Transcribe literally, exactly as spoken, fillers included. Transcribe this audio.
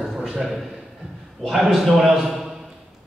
For a second. Why was no one else?